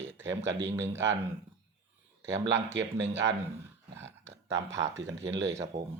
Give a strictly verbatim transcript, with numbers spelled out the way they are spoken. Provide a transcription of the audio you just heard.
แถมกระดิ่งหนึ่งอัน แถมลังเก็บหนึ่งอันนะฮะก็ตามภาพที่ท่านเห็นเลยครับผม